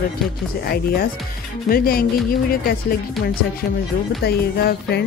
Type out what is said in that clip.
अच्छे अच्छे से आइडियाज़ मिल जाएंगे। ये वीडियो कैसी लगी कमेंट सेक्शन में ज़रूर बताइएगा। फ्रेंड्स।